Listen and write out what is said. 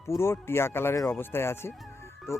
পুরো টিয়া কালারের অবস্থায় আছে। তো।